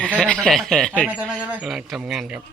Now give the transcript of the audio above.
กำลังทำงานครับ